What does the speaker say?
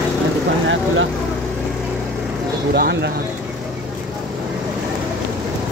ये दुकान नया खुला, तो पुरान रहा।